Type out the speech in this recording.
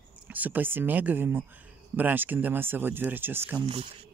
su pasimėgavimu braškindama savo dviračio skambutį.